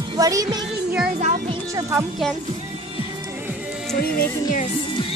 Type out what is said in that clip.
What are you making yours? I'll paint your pumpkin. What are you making yours?